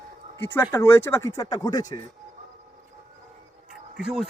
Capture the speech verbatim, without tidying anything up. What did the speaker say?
কিছু একটা রয়েছে বা কিছু একটা ঘটেছে। কিছু।